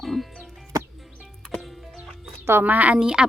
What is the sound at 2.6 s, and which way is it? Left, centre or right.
Speech, right.